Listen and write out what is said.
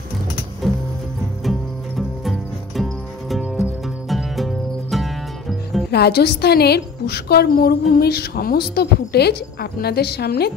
রাজস্থানের পুষ্কর মরুভূমির সমস্ত ফুটেজ আপনাদের সামনে।